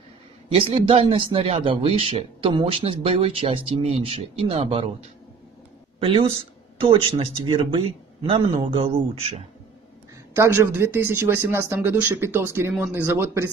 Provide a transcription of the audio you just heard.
Если дальность снаряда выше, то мощность боевой части меньше и наоборот. Плюс точность вербы намного лучше. Также в 2018 году Шепетовский ремонтный завод